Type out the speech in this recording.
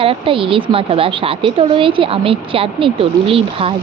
আর একটা ইলিশ মাছ হবে, আর সাথে তো রয়েছে আমের চাটনি, তরুলি ভাজা।